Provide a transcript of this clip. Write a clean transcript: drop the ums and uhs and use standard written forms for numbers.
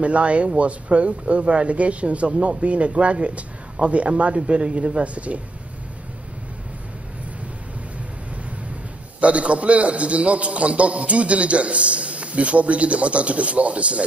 Melaye was probed over allegations of not being a graduate of the Ahmadu Bello University. That the complainant did not conduct due diligence before bringing the matter to the floor of the Senate.